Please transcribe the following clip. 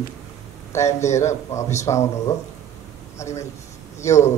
Time लिएर अफिसमा आउनुभयो। अनि मैले यो।